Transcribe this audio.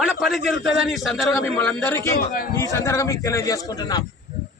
మన పని జరుగుతుందని ఈ సందర్భంగా మిమ్మల్ని అందరికీ ఈ సందర్భంగా మీకు తెలియజేసుకుంటున్నాం.